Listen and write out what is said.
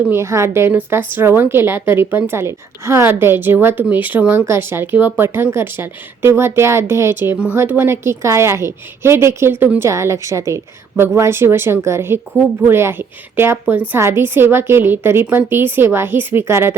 तुम्ही हा अध्याय नुसता श्रवण केला तरी पण चालेल. हा अध्याय जेव्हा तुम्ही श्रवण करशाल किंवा पठण करशाल तेव्हा त्या अध्यायाचे महत्त्व नक्की काय आहे हे देखील तुमच्या लक्षात येईल. भगवान शिवशंकर हे खूप भोळे आहे. ते आपण साधी सेवा केली तरी पण ती सेवा ही स्वीकारत.